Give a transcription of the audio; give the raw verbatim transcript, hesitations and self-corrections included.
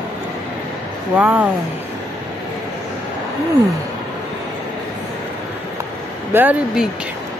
Wow. Hmm. Very big.